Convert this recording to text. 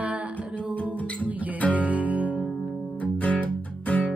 Oh yeah.